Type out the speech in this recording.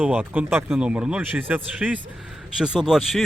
Контактний номер 066 626.